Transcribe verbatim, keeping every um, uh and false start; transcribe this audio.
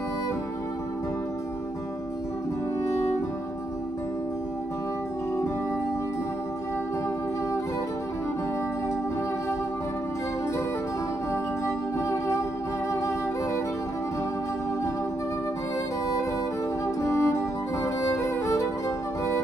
(no speech)